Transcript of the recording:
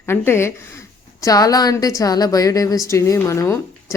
అంటే చాలా అంటే చాలా బయోడైవర్సిటీని మనం.